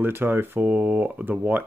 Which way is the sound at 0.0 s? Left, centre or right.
Right.